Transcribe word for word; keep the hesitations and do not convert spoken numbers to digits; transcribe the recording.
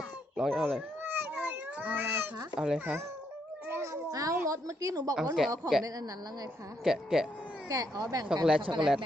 น้องเอาอะไร เอาอะไรคะ เอาอะไรคะ เอารถเมื่อกี้หนูบอกว่าหนูเอาของเล่นอันนั้นแล้วไงคะ แกะแกะ แกะอ๋อแบ่งกัน ช็อกโกแลตช็อกโกแลต